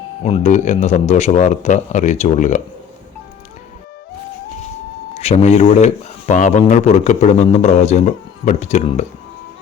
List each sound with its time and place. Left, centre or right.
0.2 s speech: left
5.1 s speech: left